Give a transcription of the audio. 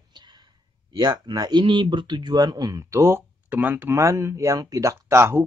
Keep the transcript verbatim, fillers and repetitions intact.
Ya, nah ini bertujuan untuk teman-teman yang tidak tahu.